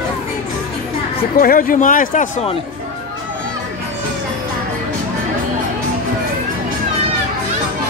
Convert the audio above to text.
Você correu demais, tá, Sônia?